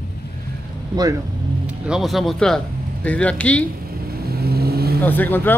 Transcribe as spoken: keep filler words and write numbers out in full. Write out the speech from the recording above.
Bueno, les vamos a mostrar. Desde aquí nos encontramos.